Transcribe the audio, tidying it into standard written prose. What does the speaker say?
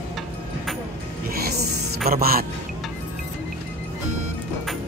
Yes, बर्बाद।